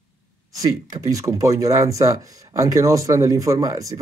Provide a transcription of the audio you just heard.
Sì, capisco un po' ignoranza anche nostra nell'informarsi.